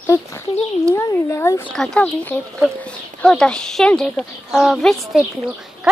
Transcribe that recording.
ერთხელ ნიან ლაივს გადავიღებ. ხო და შემდეგ ვეცდები რომ.